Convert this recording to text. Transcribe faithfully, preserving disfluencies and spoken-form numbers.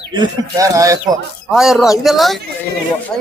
இது பேர் ஆயிரம் ரூபா. ஆயிரம் ரூபா. இதெல்லாம்? ஐநூறுரூவா.